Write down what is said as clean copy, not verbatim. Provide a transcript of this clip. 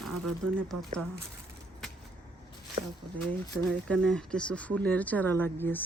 আরও ধনে পাতা। তারপরে এই তো এখানে কিছু ফুলের চারা লাগিয়েছি।